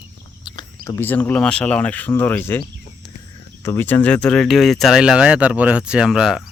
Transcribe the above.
তো বিছানগুলো মাশাআল্লাহ অনেক সুন্দর হয়েছে। তো বিছান যেহেতু রেডি হয়ে চারাই লাগায় তারপরে হচ্ছে আমরা।